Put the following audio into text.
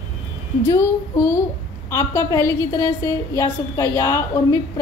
जू हु आपका पहले की तरह से, या सुट का या और मी।